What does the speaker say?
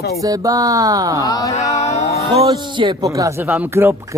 Kropce bar. Chodźcie, pokażę wam kropkę.